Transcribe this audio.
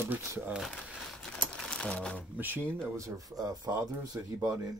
Robert's machine. That was her father's that he bought in.